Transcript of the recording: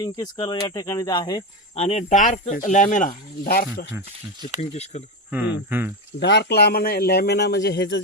Pinkish colour या ठिकाणी ते आहे आणि dark lamina, dark Pinkish colour. Dark lamina म्हणजे ह्याचं.